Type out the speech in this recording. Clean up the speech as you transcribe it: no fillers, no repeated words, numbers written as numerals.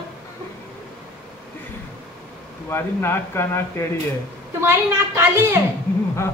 तुम्हारी नाक का नाक टेढ़ी है। तुम्हारी नाक काली है।